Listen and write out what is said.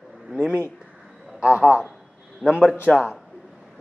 નિમિત્ત આહાર. નંબર 4.